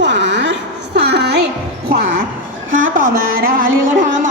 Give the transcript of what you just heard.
ขวา ซ้าย ขวาท่าต่อมานะคะ เรียกว่าท่า